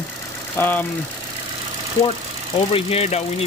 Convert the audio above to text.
port over here that we need.